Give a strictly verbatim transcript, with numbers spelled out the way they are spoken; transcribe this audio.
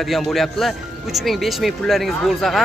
Bo'lyaptilar. uch ming besh ming pullaringiz bo'lsa ham.